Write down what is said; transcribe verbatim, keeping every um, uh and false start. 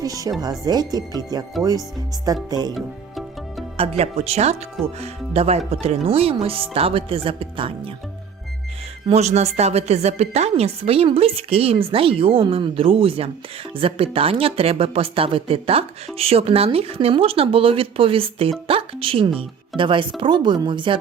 В газеті під якоюсь статтею. А для початку давай потренуємось ставити запитання. Можна ставити запитання своїм близьким, знайомим, друзям. Запитання треба поставити так, щоб на них не можна було відповісти так чи ні. Давай спробуємо взяти.